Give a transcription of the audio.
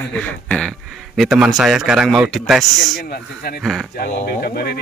Nah, ini teman saya sekarang mau dites.